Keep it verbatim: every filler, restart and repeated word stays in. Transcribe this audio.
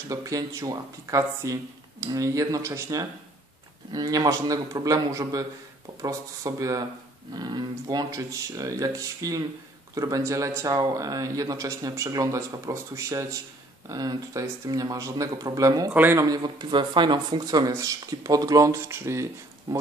Do pięciu aplikacji jednocześnie. Nie ma żadnego problemu, żeby po prostu sobie włączyć jakiś film, który będzie leciał, jednocześnie przeglądać po prostu sieć. Tutaj z tym nie ma żadnego problemu. Kolejną niewątpliwie fajną funkcją jest szybki podgląd, czyli